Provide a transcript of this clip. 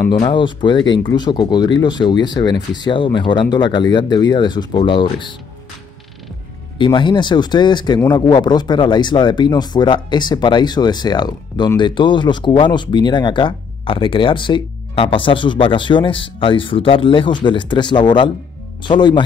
Abandonados, puede que incluso Cocodrilo se hubiese beneficiado mejorando la calidad de vida de sus pobladores. Imagínense ustedes que en una Cuba próspera la isla de Pinos fuera ese paraíso deseado, donde todos los cubanos vinieran acá a recrearse, a pasar sus vacaciones, a disfrutar lejos del estrés laboral. Solo